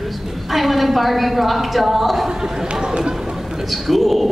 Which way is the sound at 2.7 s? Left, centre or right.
Centre.